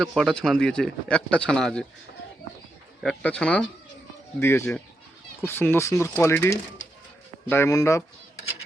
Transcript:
কটা ছানা দিয়েছে? একটা ছানা আছে, একটা ছানা দিয়েছে। খুব সুন্দর সুন্দর quality diamond up.